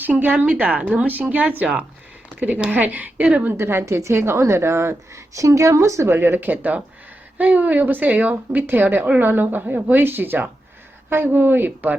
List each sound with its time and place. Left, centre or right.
0.0 s a woman's voice: right
3.6 s a woman's voice: right
3.8 s a woman's voice: right
4.1 s a woman's voice: right
6.1 s a woman's voice: right
8.6 s a woman's voice: right